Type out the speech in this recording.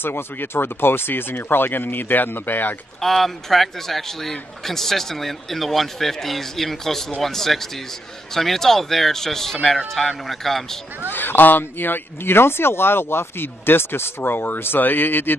Once we get toward the postseason, you're probably going to need that in the bag. Practice actually consistently in the 150s, even close to the 160s. So, I mean, it's all there. It's just a matter of time when it comes. You know, you don't see a lot of lefty discus throwers. It